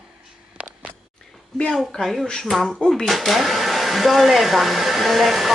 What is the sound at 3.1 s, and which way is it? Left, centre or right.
Hair dryer, centre.